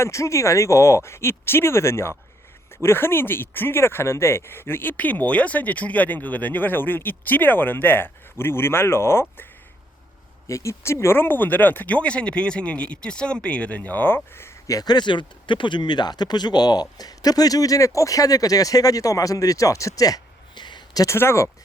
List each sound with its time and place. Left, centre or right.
0.0 s speech: left
10.5 s speech: left
14.7 s speech: left
20.6 s a sound: left
21.2 s speech: left